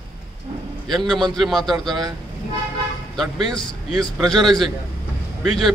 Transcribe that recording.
ಹೆಂಗೆ ಮಂತ್ರಿ ಮಾತಾಡ್ತಾರೆ? That means is pressurising BJP.